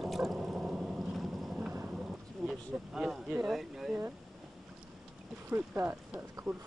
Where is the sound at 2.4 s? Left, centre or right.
Centre.